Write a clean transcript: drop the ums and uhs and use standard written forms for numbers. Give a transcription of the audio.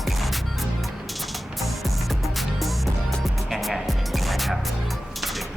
ง่ายๆอย่างนี้นะครับ